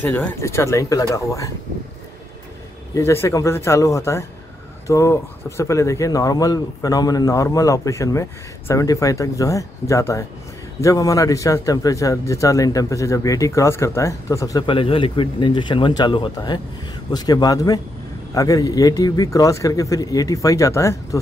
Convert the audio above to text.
जो है discharge line पे लगा हुआ है। ये जैसे कंप्रेसर चालू होता है तो सबसे पहले देखिए normal phenomenon, normal operation में 75 तक जो है जाता है। जब हमारा discharge line temperature जब 80 क्रॉस करता है तो सबसे पहले जो है लिक्विड इंजेक्शन 1 चालू होता है। उसके बाद में अगर 80 भी क्रॉस करके फिर 85 जाता है तो।